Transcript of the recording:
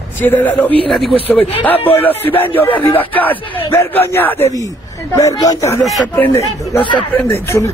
Siete la rovina di questo paese. A voi lo stipendio vi arriva a casa. Vergognatevi! Vergognatevi, lo sta prendendo, lo sta prendendo.